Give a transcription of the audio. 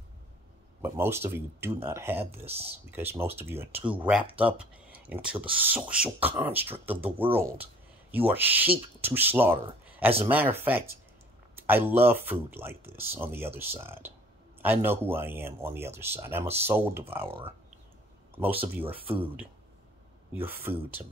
But most of you do not have this because most of you are too wrapped up into the social construct of the world. You are sheep to slaughter. As a matter of fact, I love food like this on the other side. I know who I am on the other side. I'm a soul devourer. Most of you are food. You're food to me.